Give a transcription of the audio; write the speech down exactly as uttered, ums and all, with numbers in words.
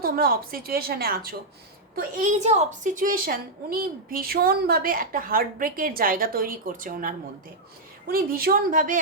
তোমরা অফ সিচুয়েশানে আছো। তো এই যে অফ সিচুয়েশান, উনি ভীষণভাবে একটা হার্টব্রেকের জায়গা তৈরি করছে ওনার মধ্যে। উনি ভীষণভাবে।